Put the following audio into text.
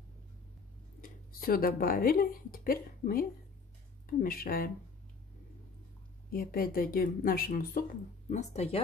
Все добавили, и теперь мы помешаем. И опять дадим нашему супу настояться.